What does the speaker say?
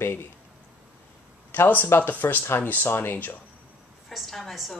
Baby. Tell us about the first time you saw an angel. First time I saw